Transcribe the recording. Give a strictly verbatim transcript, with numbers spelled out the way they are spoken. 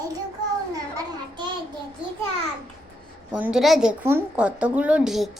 বন্ধুরা দেখুন কতগুলো ঢেকি।